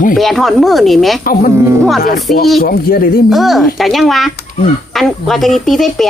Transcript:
แปดฮอดมือนี่แหม เอ้า มันมี ฮอดเดือนสี่ ออกสองเทื่อได้เด้แม่ เออ แต่ยังว่า อันว่าก็สิตีใส่